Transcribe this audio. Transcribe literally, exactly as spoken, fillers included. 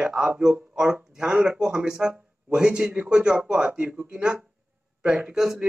आप जो, और ध्यान रखो हमेशा वही चीज लिखो जो आपको आती है, क्योंकि ना प्रैक्टिकल से।